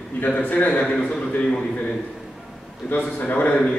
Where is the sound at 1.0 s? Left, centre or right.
Left.